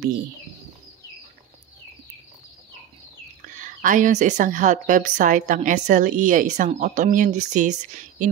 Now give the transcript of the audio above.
Ayon sa isang health website, ang SLE ay isang autoimmune disease in